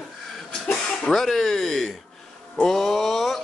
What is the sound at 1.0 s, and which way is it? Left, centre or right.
Speech, centre.